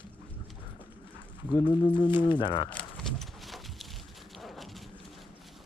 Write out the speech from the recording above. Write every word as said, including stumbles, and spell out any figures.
ぐぬぬぬぬだな。